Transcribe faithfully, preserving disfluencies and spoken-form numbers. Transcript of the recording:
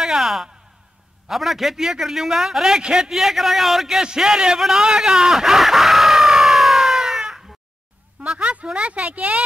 अपना खेती कर लूंगा। अरे खेती करेगा और के शेरे बनावेगा। मखा सुना सके।